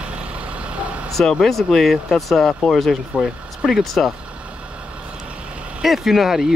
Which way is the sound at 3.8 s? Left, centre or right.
Centre.